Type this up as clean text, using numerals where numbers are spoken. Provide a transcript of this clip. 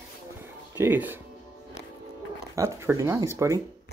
Jeez. That's pretty nice, buddy.